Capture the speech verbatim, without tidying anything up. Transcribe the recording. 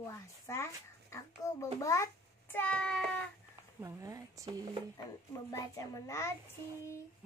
Puasa aku membaca, Mengaji. Membaca, mengaji.